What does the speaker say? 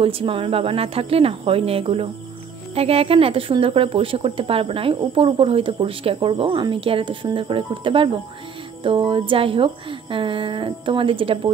বলছি মামার বাবা না থাকলে না হয় না এগুলো। একা একা না এত সুন্দর করে পরিষ্কার করতে পারবো না, আমি উপর উপর হয়তো পরিষ্কার করব, আমি কি আর এত সুন্দর করে করতে পারবো? তো যাই হোক, তোমাদের যেটা।